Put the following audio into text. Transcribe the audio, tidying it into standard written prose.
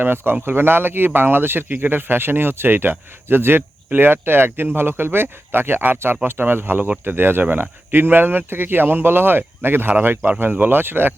Match কম খেলবে, না নাকি বাংলাদেশের ক্রিকেটের ফ্যাশনই হচ্ছে এইটা যে যে প্লেয়ারটা একদিন ভালো খেলবে তাকে আর 4-5টা ম্যাচ ভালো করতে দেওয়া যাবে না। টিম ম্যানেজমেন্ট থেকে কি এমন বলা হয় নাকি ধারাবাহিক পারফরমেন্স বলা হয়, সেটা।